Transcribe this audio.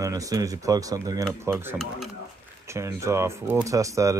And as soon as you plug something in, it plugs something, turns off. We'll test that.